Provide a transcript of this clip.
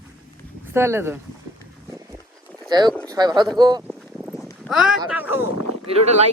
বুঝতে পারলে তো? যাই হোক, সবাই ভালো থাকো, ভিডিওটা লাইক।